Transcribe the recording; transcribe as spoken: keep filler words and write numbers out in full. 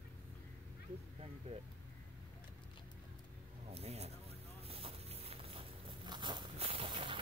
Just a tiny bit. Oh man.